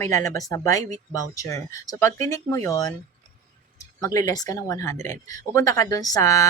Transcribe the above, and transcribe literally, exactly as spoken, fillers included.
May lalabas na buy with voucher. So, pag clinick mo yon, magle-less ka ng one hundred. Pupunta ka dun sa